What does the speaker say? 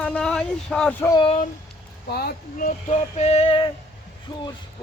নাই শাসন পাকনো তপে শুষ্ক।